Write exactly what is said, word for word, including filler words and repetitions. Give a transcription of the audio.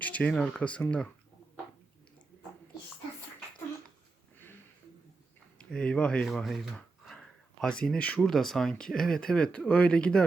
Çiçeğin arkasında. İşte sıktım. Eyvah eyvah eyvah. Hazine şurada sanki. Evet evet öyle gider.